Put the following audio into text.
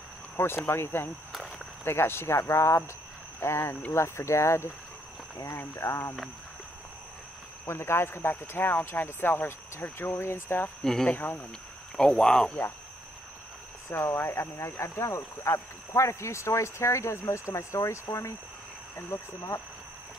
Horse and buggy thing. She got robbed and left for dead. And when the guys come back to town trying to sell her jewelry and stuff, they hung them. Oh, wow. Yeah. So, I mean, I've done quite a few stories. Terry does most of my stories for me and looks them up.